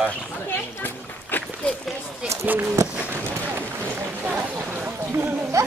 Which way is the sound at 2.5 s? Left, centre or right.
Right.